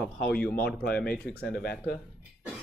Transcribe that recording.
Of how you multiply a matrix and a vector.